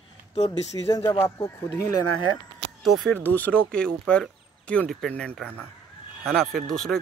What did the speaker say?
तो डिसीजन जब आपको खुद ही लेना है तो फिर दूसरों के ऊपर क्यों डिपेंडेंट रहना, है ना। फिर दूसरे।